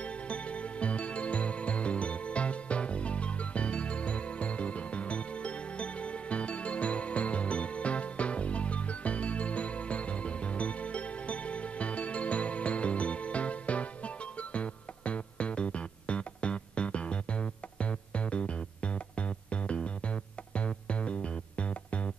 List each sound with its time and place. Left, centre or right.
0.0 s music: left